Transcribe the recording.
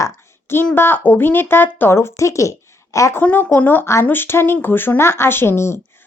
কিংবা অভিনেতার তরফ থেকে এখনও কোনো আনুষ্ঠানিক ঘোষণা আসেনি।